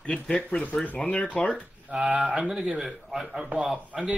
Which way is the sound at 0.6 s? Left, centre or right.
Left.